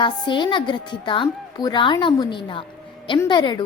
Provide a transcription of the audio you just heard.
ವ್ಯಾಸೇನ ಗ್ರಥಿತಾಂ ಪುರಾಣ ಮುನಿನ ಎಂಬೆರಡು.